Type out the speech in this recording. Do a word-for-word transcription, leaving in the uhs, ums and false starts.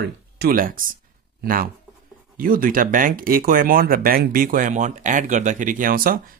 two lakhs now यो दुईटा bank ए को amount र bank B को एमाउन्ट एड गर्दाखेरि के आउँछ?